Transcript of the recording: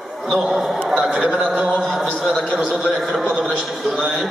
No, tak jdeme na to, aby jsme taky rozhodli, jak to dopadlo v dnešním turnaji.